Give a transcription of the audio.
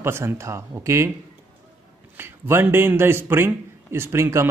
पसंद था। Okay, one day in the spring, spring का।